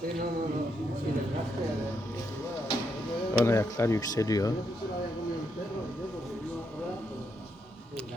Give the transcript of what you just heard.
Ön ayaklar yükseliyor.